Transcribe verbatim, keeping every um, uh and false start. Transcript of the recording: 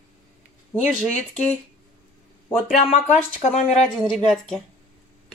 Не жидкий. Вот прям макашечка номер один, ребятки.